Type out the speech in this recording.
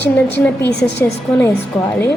చిన్న చిన్న పీసెస్ చేసుకొని వేసుకోవాలి.